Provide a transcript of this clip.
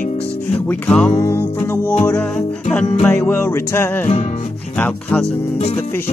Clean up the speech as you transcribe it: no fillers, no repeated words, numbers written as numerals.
We come from the water and may well return. Our cousins the fish.